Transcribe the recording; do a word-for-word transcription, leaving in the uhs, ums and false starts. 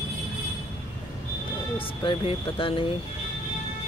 तो इस पर भी पता नहीं।